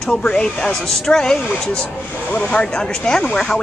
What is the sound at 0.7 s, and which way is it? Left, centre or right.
Speech, centre.